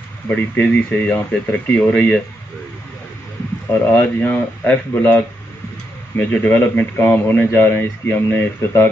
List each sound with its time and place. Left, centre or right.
0.3 s speech: centre
3.7 s speech: left